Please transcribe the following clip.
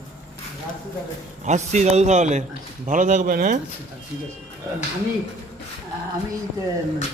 আসছি দাদু, তাহলে ভালো থাকবেন। হ্যাঁ। আমি।